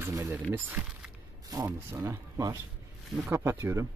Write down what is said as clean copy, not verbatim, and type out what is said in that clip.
Malzemelerimiz ondan sonra var. Bunu kapatıyorum.